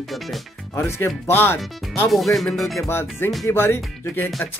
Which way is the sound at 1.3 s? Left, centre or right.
Left.